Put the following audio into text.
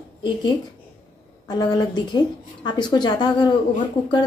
एक एक अलग अलग दिखे। आप इसको ज़्यादा अगर ओवर कुक कर